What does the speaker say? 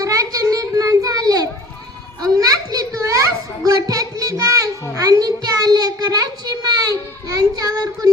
स्वराज्य निर्माण झाले. अंगणातली तुळस, गोठ्यातली गाय आणि त्या लेकराची माय यांच्यावर.